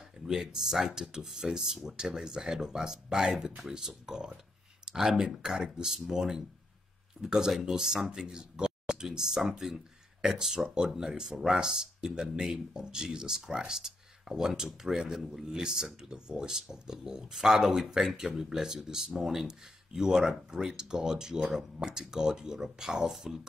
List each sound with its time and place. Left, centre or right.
0.3 s speech: centre
21.7 s speech: right